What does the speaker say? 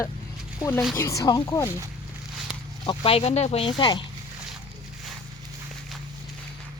พูดหนึ่งกินสองคน ออกไปกันเด้อพ่อใหญ่ใส่